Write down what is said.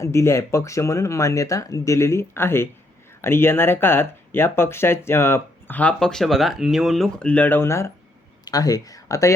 दिली आहे, पक्ष म्हणून मान्यता दिलेली आहे. आणि येणाऱ्या काळात हा पक्ष बघा निवडणूक लढवणार आहे. आता.